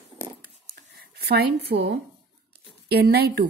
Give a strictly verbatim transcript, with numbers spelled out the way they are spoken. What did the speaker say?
Find for N I two.